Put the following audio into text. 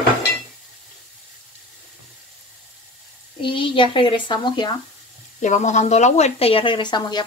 Y ya regresamos ya. Le vamos dando la vuelta y ya regresamos ya.